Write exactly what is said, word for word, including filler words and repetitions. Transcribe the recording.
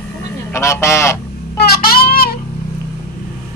Kenapa? Ngapain?